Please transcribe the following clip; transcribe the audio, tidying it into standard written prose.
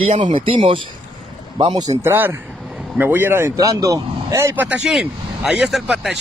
Ya nos metimos, vamos a entrar, me voy a ir adentrando. ¡Ey, Patachín! Ahí está el Patachín.